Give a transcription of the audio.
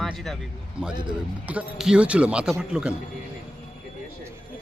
মাজিদা বিবি। মাঝে দেবে। কোথায় কি হয়েছিল? মাথা ফাটলো কেন?